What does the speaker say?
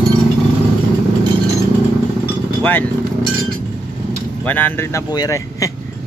100 na po ere.